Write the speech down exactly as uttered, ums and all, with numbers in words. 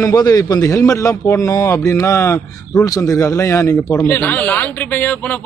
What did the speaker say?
போது இப்போ இந்த ஹெல்மெட்லாம் போடணும் அப்படின்னா ரூல்ஸ் வந்துருக்கு, அதெல்லாம் ஏன் நீங்கள் போட மாட்டீங்க? நாங்கள் லாங் ட்ரிப் எங்கேயாவது போனால்.